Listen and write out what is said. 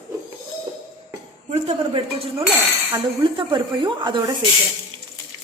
உளுத்த பருப்பு எடுத்து வச்சிருந்தோம்ல, அந்த உளுத்த பருப்பையும் அதோட சேர்க்கிறேன்.